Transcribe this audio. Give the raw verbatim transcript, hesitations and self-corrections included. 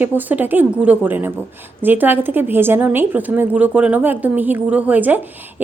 পোস্তটাকে গুঁড়ো করে নেব। যেহেতু আগে থেকে ভেজানো নেই, প্রথমে গুঁড়ো করে নেবো, একদম মিহি গুঁড়ো হয়ে যায়।